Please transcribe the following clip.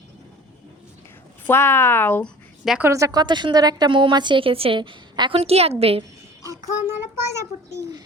Wow, দেখো রোজা কত সুন্দর একটা মৌমাছি এঁকেছে। এখন কি আঁকবে? এখন হলো প্রজাপতি।